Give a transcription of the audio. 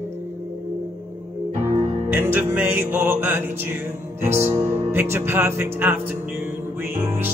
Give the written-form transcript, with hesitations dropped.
End of May or early June, this picture perfect afternoon, we